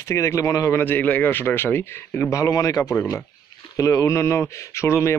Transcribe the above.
থেকে দেখলে মনে হবে না যে এগুলো 1100 টাকার শাড়ি, এগুলো ভালো মানের কাপড়। এগুলো অন্যান্য শোরুমে।